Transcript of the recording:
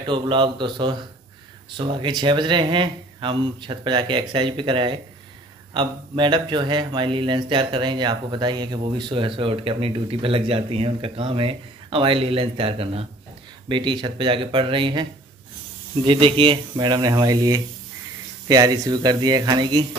तो ब्लॉग दोस्तों सुबह के 6 बज रहे हैं, हम छत पर जाके एक्सरसाइज भी कराए। अब मैडम जो है हमारे लिए लंच तैयार कर रहे हैं। आपको पता ही है कि वो भी सुबह सुबह उठ के अपनी ड्यूटी पर लग जाती हैं, उनका काम है हमारे लिए लंच तैयार करना। बेटी छत पर जाके पढ़ रही है। जी देखिए मैडम ने हमारे लिए तैयारी शुरू कर दी है खाने की।